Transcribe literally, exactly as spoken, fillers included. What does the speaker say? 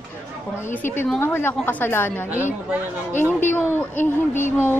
Kung iisipin mo nga wala akong kasalanan, eh, Alam mo ba yan ang eh hindi mo, eh, hindi mo.